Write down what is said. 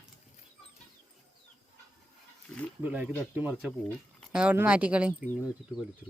ഇത് ബ്ലാക്ക് തട്ടി മറിച്ചാൽ പോവും. അവിടുന്ന് മാറ്റിക്കളി. ഇങ്ങനെ വെച്ചിട്ട് വലിച്ചെടുക്കും.